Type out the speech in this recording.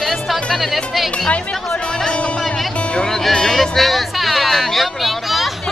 Ustedes tocan en este. Estamos ahora, compa Daniel. Yo creo que el miércoles ahora.